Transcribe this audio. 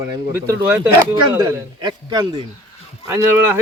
ভিতরে ঢুয়াইতে এক কান দেন, এক কান দিন। আইনের বেলা।